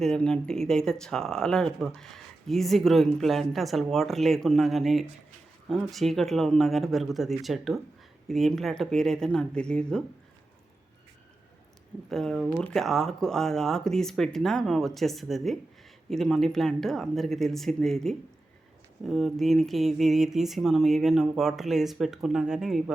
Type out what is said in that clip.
అంటే ఇదైతే చాలా easy growing plant. అసలు వాటర్ లేకున్నా కానీ, చీకట్లో ఉన్నా కానీ పెరుగుతుంది ఈ చెట్టు. ఇది ఏం ప్లాంట్ పేరైతే నాకు తెలియదు. ఊరికే ఆకు తీసి పెట్టినా వచ్చేస్తుంది అది. ఇది మనీ ప్లాంట్, అందరికీ తెలిసిందే ఇది. దీనికి ఇది తీసి మనం ఏవైనా వాటర్లో వేసి పెట్టుకున్నా కానీ.